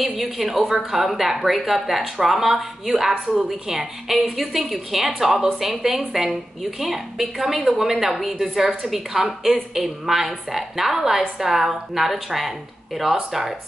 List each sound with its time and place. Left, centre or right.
0.0 s a woman's voice: centre